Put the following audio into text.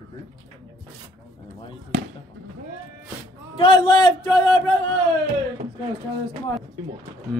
Why are you taking your stuff off? Go left, Jono, brother! Let's go, Struthers, come on. Two more.